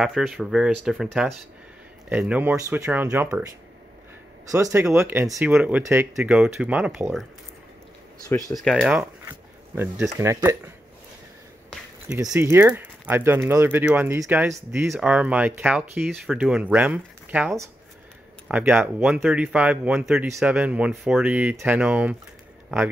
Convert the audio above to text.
Adapters for various different tests, and no more switch around jumpers. So let's take a look and see what it would take to go to monopolar. Switch this guy out. I'm going to disconnect it. You can see here, I've done another video on these guys. These are my cal keys for doing REM cals. I've got 135, 137, 140, 10 ohm. I've